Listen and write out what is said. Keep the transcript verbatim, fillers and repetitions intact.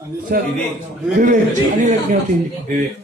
Sir Vivek Anil Agnihotri ji. Vivek.